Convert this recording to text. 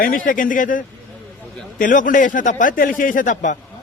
By mistake ఎందుకైతే? తెలియకుండా చేసిన తప్ప, తెలిసి చేసే తప్ప.